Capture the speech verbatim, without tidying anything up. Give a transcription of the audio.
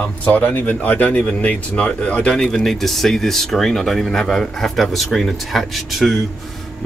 Um, so I don't even I don't even need to know I don't even need to see this screen. I don't even have a, have to have a screen attached to.